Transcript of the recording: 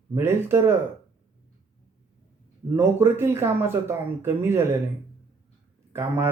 मिळेल तर नोकरीतील कामाचा ताण कमी झाल्याने कामात.